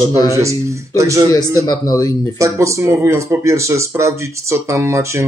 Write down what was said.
To już jest temat na inny film. Tak podsumowując, po pierwsze sprawdzić, co tam macie.